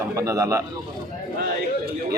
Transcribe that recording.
संपन्न झाला.